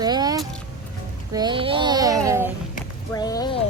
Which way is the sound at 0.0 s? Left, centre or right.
Centre.